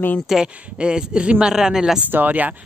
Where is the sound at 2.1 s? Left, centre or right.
Right.